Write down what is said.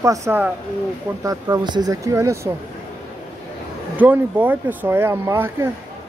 Passar o contato para vocês aqui, olha só. Johnny Boy, pessoal, é a marca.